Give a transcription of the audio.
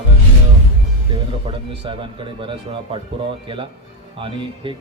आदरणीय देवेंद्र फडणवीस साहेबांकडे बऱ्याच वेळा पाठपुरावा केला आणि हे.